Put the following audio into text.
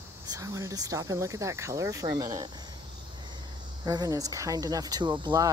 So I wanted to stop and look at that color for a minute. Revyn is kind enough to oblige.